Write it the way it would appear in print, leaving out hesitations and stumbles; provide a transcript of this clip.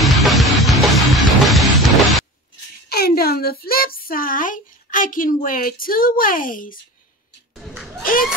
And on the flip side, I can wear it two ways. It's